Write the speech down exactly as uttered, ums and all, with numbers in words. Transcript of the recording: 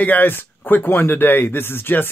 Hey guys, quick one today. This is Jesse.